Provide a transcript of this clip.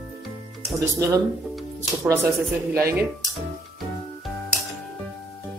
अब इसमें हम इसको थोड़ा सा ऐसे ऐसे हिलाएंगे।